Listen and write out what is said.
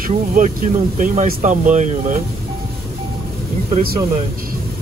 Chuva que não tem mais tamanho, né? Impressionante.